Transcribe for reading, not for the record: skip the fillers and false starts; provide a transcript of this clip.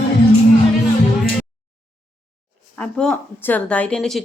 അപ്പോൾ ചെറുതായിട്ട് എന്റെ.